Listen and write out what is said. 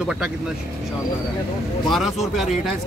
दुपट्टा कितना शानदार है, 1200 रुपया रेट है।